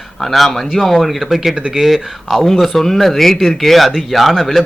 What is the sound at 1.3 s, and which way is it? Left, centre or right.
Speech, centre.